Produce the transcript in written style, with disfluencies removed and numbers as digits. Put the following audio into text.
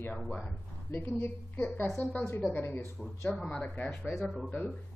दिया हुआ है। लेकिन ये कैसे हम कंसीडर करेंगे इसको, जब हमारा कैश प्राइस और टोटल।